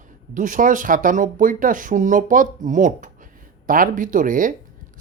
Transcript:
297টা শূন্যপদ মোট, তার ভিতরে।